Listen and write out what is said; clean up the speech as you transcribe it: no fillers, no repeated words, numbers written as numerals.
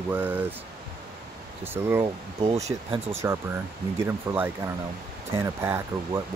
Was just a little bullshit pencil sharpener. You can get them for like, I don't know, 10 a pack or what.